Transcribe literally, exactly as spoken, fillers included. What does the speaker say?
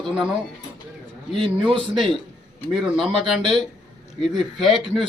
ఈ న్యూస్ని మీరు నమ్మకండి, ఇది ఫేక్ న్యూస్.